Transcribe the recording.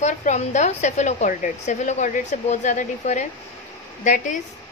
From the cephalochordate, cephalochordate से बहुत ज़्यादा डिफर है। That is